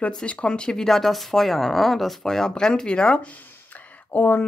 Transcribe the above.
Plötzlich kommt hier wieder das Feuer, ne? Das Feuer brennt wieder. Und